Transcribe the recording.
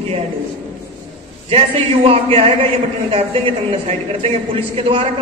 Add हो। जैसे युवा आगे आएगा ये बटन दाब देंगे, तुमने साइड कर देंगे पुलिस के द्वारा।